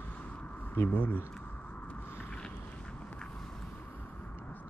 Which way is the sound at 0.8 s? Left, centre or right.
Left.